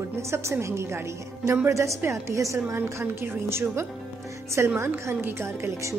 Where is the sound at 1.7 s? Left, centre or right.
Right.